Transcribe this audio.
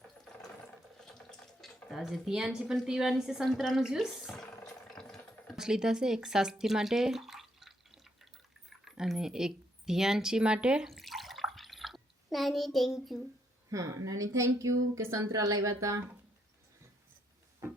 તો આજે ધ્યાનથી પણ પીવાની છે સંતરાનો જ્યુસ. લીધા છે એક સાસ્થી માટે અને એક ધ્યાનછી માટે. નાની, thank you. હા નાની, thank you કે સંતરા લાવ્યા હતા.